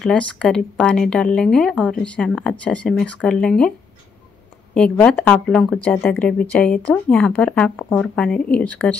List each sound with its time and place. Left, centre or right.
0.0 s speech: centre
4.7 s speech: centre